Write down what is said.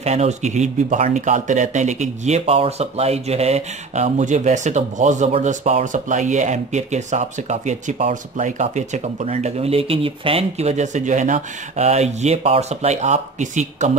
Fan और उसकी heat भी बाहर निकालते रहते हैं। लेकिन ये पावर सप्लाई जो है मुझे वैसे तो बहुत ज़बरदस्त पावर सप्लाई है, एम्पियर के हिसाब से काफ़ी अच्छी पावर सप्लाई, काफ़ी अच्छे कंपोनेंट लगे हुए, लेकिन ये फ़ैन की वजह से जो है ना ये पावर सप्लाई आप किसी कमरे